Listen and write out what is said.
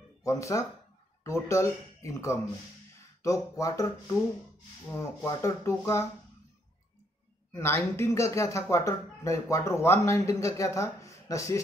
कौन सा? Total income में। तो क्वार्टर टू का 19 का क्या था, क्वार्टर 1 19 का क्या था ना, 6।